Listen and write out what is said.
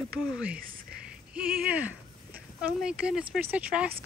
Boys. Yeah. Oh my goodness, we're such rascals.